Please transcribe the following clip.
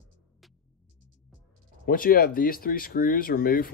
Once you have these three screws removed